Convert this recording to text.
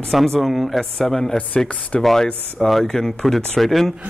Samsung S7, S6 device, you can put it straight in.